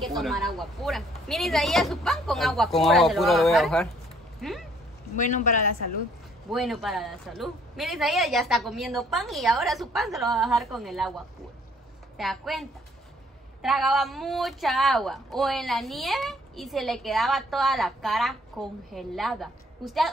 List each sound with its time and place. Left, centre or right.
0.0 s speech: centre
5.1 s speech: left
6.5 s speech: centre
12.2 s speech: centre